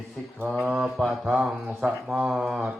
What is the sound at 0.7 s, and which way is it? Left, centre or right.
Mantra, centre.